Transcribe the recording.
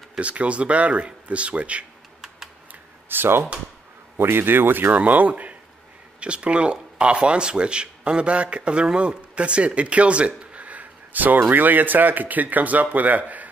This kills the battery, this switch. So, what do you do with your remote? Just put a little off-on switch on the back of the remote. That's it. It kills it. So a relay attack, a kid comes up with a